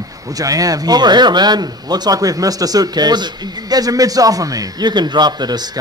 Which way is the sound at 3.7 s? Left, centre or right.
Right.